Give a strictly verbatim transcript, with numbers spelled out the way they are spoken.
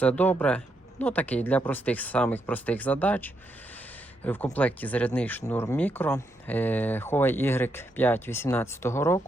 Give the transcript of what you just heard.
Все добре. Ну, такий для простих, самих простих задач. В комплекті зарядний шнур мікро. Е, Huawei Y п'ять вісімнадцятого року.